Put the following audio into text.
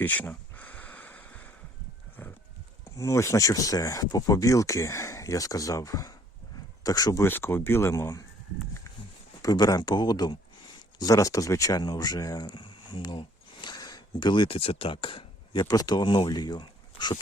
Фактично. Ну, ось наче все. По побілки я сказав. Так що обов'язково білимо. Вибираємо погоду. Зараз то, звичайно, вже, ну, білити це так. Я просто оновлюю, що.